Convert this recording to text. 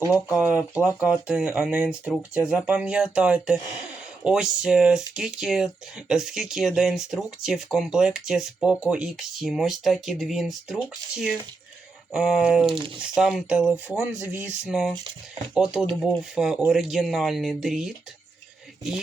Плакати, а не інструкція. Запам'ятайте, ось скільки йде інструкцій в комплекті з Poco X7. Ось такі дві інструкції. Сам телефон, звісно. Отут був оригінальний дріт. І